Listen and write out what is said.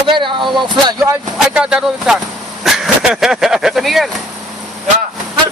There offline. I got that all the time. Mr. Miguel. Yeah.